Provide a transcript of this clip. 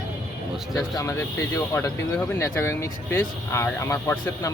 Just আমাদের পেজে order দিলে হবে, natural mix page. আর আমার হোয়াটসঅ্যাপ নাম্বার।